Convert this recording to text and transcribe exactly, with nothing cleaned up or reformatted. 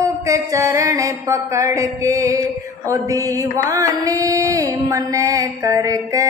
के चरण पकड़ के, ओ दीवानी मने करके।